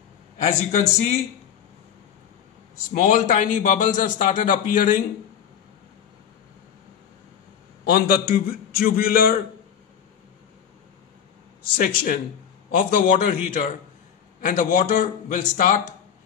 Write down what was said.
As you can see, small tiny bubbles have started appearing on the tubular section of the water heater, and the water will start